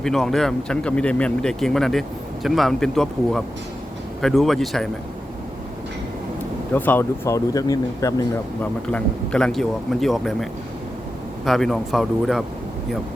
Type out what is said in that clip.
พี่น้องเด้อฉันก็ไม่ได้แม่นไม่ได้เก่งปานนั้นเด้ฉันว่ามันเป็นตัวผู้ครับ ใครดูว่าจะใช่ไหม เดี๋ยวเฝ้าดูจักนิดนึงแป๊บนึงนะครับว่ามันกำลังกี่ออกมันกี่ออกได้ไหม พาพี่น้องเฝ้าดูนะครับนี่ครับ